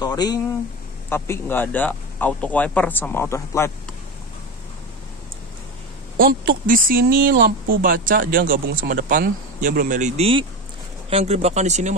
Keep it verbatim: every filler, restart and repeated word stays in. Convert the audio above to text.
Monitoring, tapi nggak ada auto wiper sama auto headlight. Untuk di sini lampu baca dia gabung sama depan, dia belum L E D. Yang grip belakang di sini.